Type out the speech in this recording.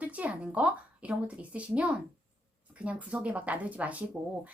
뜯지 않은 거 이런 것들 있으시면 그냥 구석에 막 놔두지 마시고.